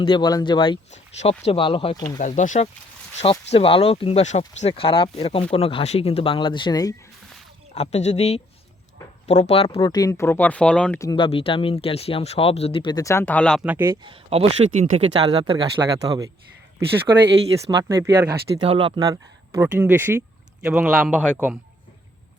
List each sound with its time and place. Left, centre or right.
0.0 s speech: centre
7.7 s speech: left; by 14.1 s centre
14.1 s speech: right
18.6 s speech: right; by 21.6 s centre